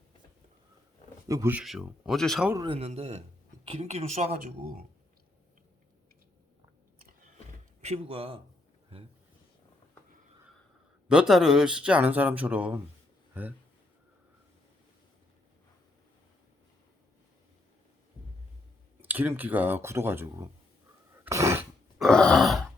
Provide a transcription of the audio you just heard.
이거 보십시오. 어제 샤워를 했는데 기름기를 쏴가지고 피부가 몇 달을 씻지 않은 사람처럼 기름기가 굳어가지고.